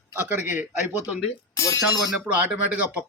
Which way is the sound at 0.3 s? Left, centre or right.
Right.